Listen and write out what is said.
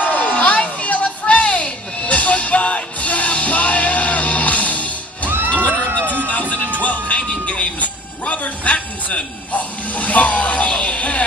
I feel afraid. Goodbye, Trampire! The winner of the 2012 Hanging Games, Robert Pattinson.